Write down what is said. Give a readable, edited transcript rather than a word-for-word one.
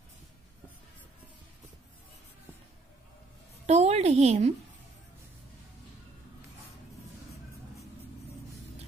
Told him.